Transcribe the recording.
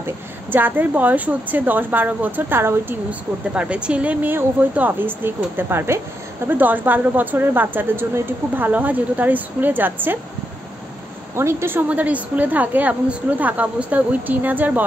যাদের বয়স হচ্ছে 10-12 বছর তারা ওইটি ইউজ করতে পারবে। ছেলে মেয়ে উভয় তো অবভিয়াসলি করতে পারবে, তবে 10-12 বছরের বাচ্চাদের জন্য এটি খুব ভালো হয়, যেহেতু তারা স্কুলে যাচ্ছে, অনেকটা সময় তারা স্কুলে থাকে এবং স্কুলে থাকা অবস্থায় ওই টিনেজার।